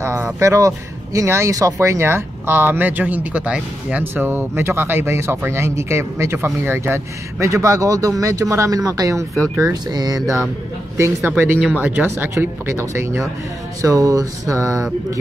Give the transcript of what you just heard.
Pero yun nga, yung software niya, medyo hindi ko type. Yan, so medyo kakaiba yung software niya. Hindi kayo medyo familiar dyan. Medyo bago, although medyo marami naman kayong filters and things na pwede nyo ma-adjust. Actually, pakita ko sa inyo. So, sa